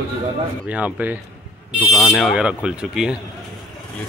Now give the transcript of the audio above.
अब यहाँ पे दुकानें वगैरह खुल चुकी हैं। ये।